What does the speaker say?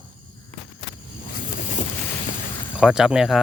ขอจับแหน่ครับ